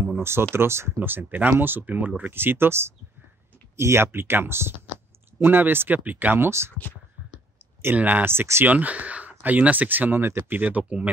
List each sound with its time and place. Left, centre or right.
0.2 s speech: right
7.8 s speech: right
8.6 s speech: centre
10.6 s speech: centre